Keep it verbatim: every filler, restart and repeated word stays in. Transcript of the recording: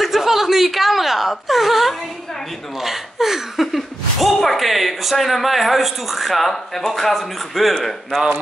Ik toevallig nu je camera had. Niet normaal. Hoppakee, we zijn naar mijn huis toe gegaan. En wat gaat er nu gebeuren? Nou,